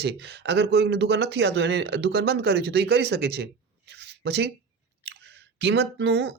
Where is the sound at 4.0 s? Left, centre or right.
Right.